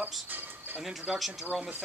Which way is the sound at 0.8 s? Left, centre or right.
Centre.